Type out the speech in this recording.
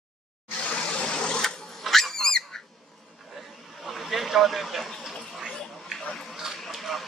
គេចូលទៅ។